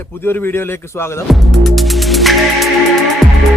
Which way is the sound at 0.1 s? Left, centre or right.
Left.